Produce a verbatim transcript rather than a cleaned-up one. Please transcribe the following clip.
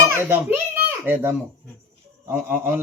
ಏ ದಮ್, ಏ ದಮ್ಮು, ಅವ್ನು.